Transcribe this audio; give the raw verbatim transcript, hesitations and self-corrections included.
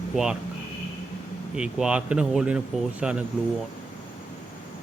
Quark. ഈ ക്വാർക്കിനെ hold ചെയ്യുന്ന ഫോഴ്സാണ് ഗ്ലൂഓൺ.